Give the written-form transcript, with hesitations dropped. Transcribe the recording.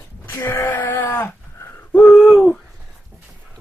Yeah! Woo!